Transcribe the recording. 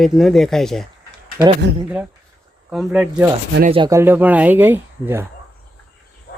રીતનું દેખાય છે, બરાબર મિત્રો? કમ્પ્લીટ જો. અને ચકલીઓ પણ આવી ગઈ જો.